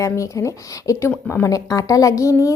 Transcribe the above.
আমি এখানে একটু মানে আটা লাগিয়ে নিয়ে।